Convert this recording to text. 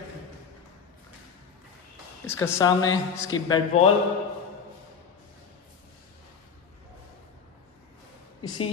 इसका सामने इसकी बेड वॉल। इसी।